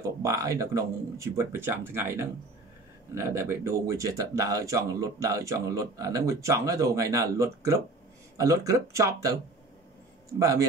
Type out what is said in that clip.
ពិបាកអីនៅក្នុងជីវិតប្រចាំថ្ងៃហ្នឹងណា ដែលបេះដូងវាចេះតែដើរចង់លុត ដើរចង់លុត អាហ្នឹងវាចង់ទៅថ្ងៃណាលុតក្រឹប លុតក្រឹបចប់ទៅ បាទ។ មាន